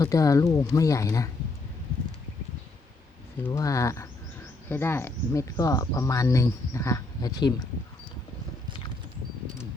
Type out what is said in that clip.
ก็จะลูกไม่ใหญ่นะ ถือว่า ใช้ได้เม็ดก็ประมาณหนึ่งนะคะเดี๋ยวชิม